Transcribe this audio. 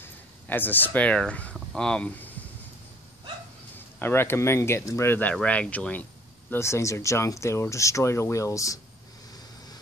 As a spare. I recommend getting rid of that rag joint. Those things are junk. They will destroy the wheels.